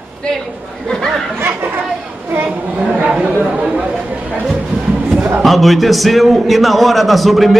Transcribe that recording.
Dele. Anoiteceu e na hora da sobremesa.